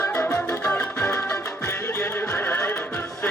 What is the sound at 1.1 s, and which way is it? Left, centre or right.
Music, left.